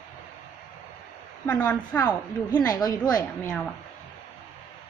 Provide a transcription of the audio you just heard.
มานอนเฝ้า อยู่ที่ไหนก็อยู่ด้วยอะ แมวอะ